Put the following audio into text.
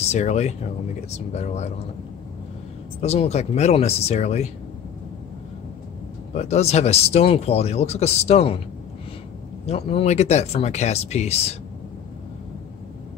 Necessarily. Oh, let me get some better light on it. Doesn't look like metal necessarily, but it does have a stone quality. It looks like a stone. You don't normally get that from a cast piece.